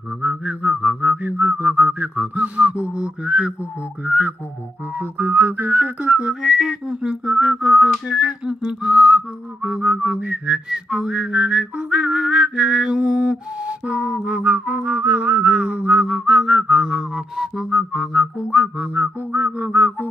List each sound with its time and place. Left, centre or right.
0.2 s whistling: centre
1.2 s whistling: right
2.1 s whistling: right
4.0 s whistling: right
4.9 s music: right
5.5 s whistling: right
6.4 s whistling: centre; by 10.6 s right
10.7 s whistling: centre
18.5 s whistling: right
18.9 s music: right